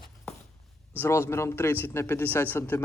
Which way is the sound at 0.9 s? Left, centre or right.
Left.